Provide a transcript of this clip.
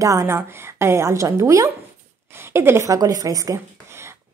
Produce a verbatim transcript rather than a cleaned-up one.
Vegana eh, al gianduia e delle fragole fresche.